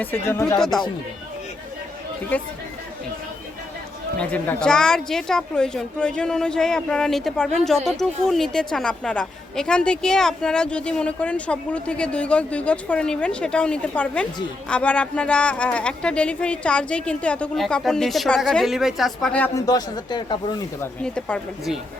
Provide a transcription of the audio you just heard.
এর জন্য যারা দ্রুত দাও। বেশি নেবে, ঠিক আছে? Magenta colour. যার যেটা প্রয়োজন, প্রয়োজন অনুযায়ী আপনারা নিতে পারবেন, যতটুকু নিতে চান আপনারা। এখান থেকে আপনারা যদি মনে করেন সবগুলো থেকে 2 গজ 2 গজ করে নেবেন, সেটাও নিতে পারবেন। আবার আপনারা একটা ডেলিভারি চার্জেই কিন্তু এতগুলো কাপড় নিতে 150 টাকা পারছেন। ডেলিভারি চার্জ পাঠায় আপনি 10,000 টাকার কাপড়ও নিতে পারবেন। নিতে পারবেন। জি।